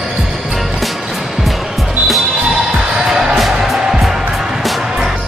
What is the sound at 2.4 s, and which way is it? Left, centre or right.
Music, centre.